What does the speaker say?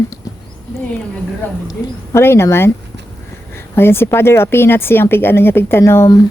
Walay naman. Ayan si Father, oh, peanuts yung pig ano niya, pigtanom.